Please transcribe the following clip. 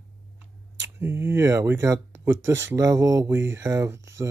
Yeah, we got, with this level, we have